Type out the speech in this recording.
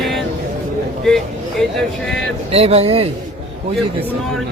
যে এই দেশের এই ভাই, এই কই যেতেছে?